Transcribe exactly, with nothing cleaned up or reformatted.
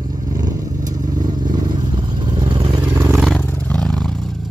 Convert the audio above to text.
(no speech)